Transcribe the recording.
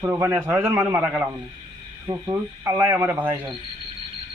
মানে ছয়জন মানুহ মারা গেলাম। মানে খুব আল্লাহ আমারে বাঁচাইছইন।